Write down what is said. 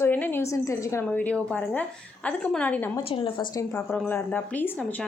So என்ன நியூஸ்ன்னு தெரிஞ்சுக்க நம்ம வீடியோவை பாருங்கள். அதுக்கு முன்னாடி நம்ம சேனலை ஃபஸ்ட் டைம் பார்க்குறவங்களா இருந்தால் ப்ளீஸ் நம்ம சேனல்.